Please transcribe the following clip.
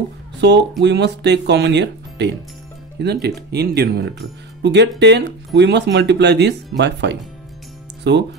So we must take common here 10, isn't it, in denominator. To get 10, we must multiply this by 5. So